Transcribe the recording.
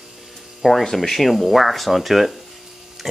Pouring some machinable wax onto it.